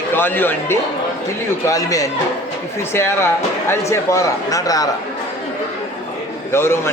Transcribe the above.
Call you అండి till you call me అండి. If you say aura, I say పోరా, not రారా. గౌరవం.